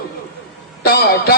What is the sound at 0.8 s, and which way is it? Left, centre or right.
Speech, left.